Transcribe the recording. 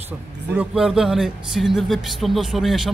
Bloklarda hani silindirde pistonda sorun yaşam.